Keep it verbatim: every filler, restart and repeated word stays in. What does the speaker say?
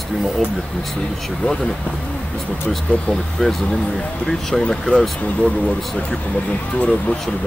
Ima obljetnicu u idućoj godini. Mi smo tu iskopali pet zanimljivih priča i na kraju smo u dogovoru sa ekipom Adventure odlučili da